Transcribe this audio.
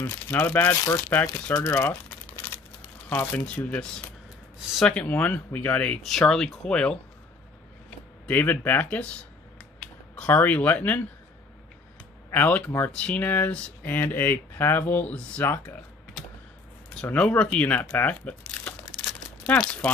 Not a bad first pack to start it off. Hop into this second one. We got a Charlie Coyle, David Backes, Kari Lehtonen, Alec Martinez, and a Pavel Zacha. So no rookie in that pack, but that's fine.